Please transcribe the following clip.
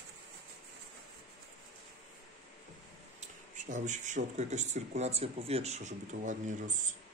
Przydałaby się w środku jakaś cyrkulacja powietrza, żeby to ładnie.